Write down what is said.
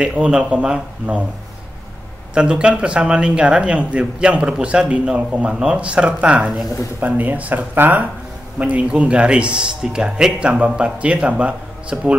TO 0,0. Tentukan persamaan lingkaran yang berpusat di 0,0 serta, ini yang ketutupan nih ya, serta menyinggung garis 3x tambah 4y tambah 10.